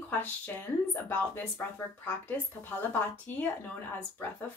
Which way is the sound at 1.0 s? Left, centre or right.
Left.